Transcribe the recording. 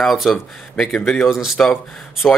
Outs of making videos and stuff. So I